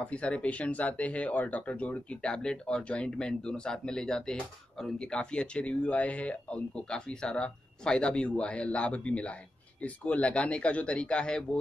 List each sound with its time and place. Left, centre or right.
0.0 s speech: centre